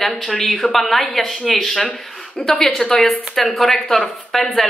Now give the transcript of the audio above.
czyli chyba najjaśniejszym. To wiecie, to jest ten korektor w pędzelku.